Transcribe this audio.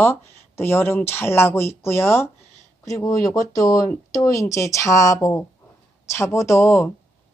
또 여름 잘 나고 있고요. 그리고 요것도 또 이제 자보도.